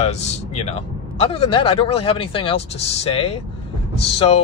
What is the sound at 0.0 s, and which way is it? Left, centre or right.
Speech, centre.